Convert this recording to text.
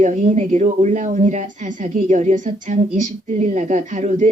여인에게로 올라오니라. 사사기 16장 20 들릴라가 가로되.